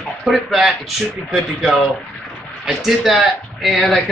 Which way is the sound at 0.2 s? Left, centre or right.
Centre.